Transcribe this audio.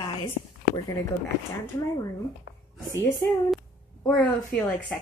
Guys, we're gonna go back down to my room. See you soon. Or it'll feel like second.